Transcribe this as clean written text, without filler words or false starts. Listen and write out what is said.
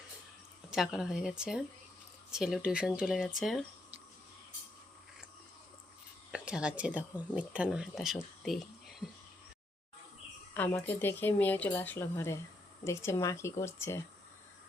চা করা হয়ে গেছে, ছেলেও টিউশন চলে গেছে। চা খাচ্ছে, দেখো মিথ্যা না, এটা সত্যি। আমাকে দেখে মেয়েও চলে আসলো ঘরে, দেখছে মা কি করছে।